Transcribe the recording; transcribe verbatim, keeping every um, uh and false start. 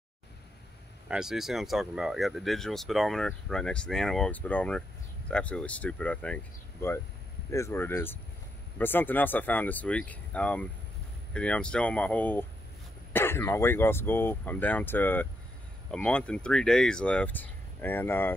All right, so you see what I'm talking about. I got the digital speedometer right next to the analog speedometer. It's absolutely stupid, I think, but it is what it is. But something else I found this week, um, you know, I'm still on my whole, my weight loss goal. I'm down to a month and three days left, and uh,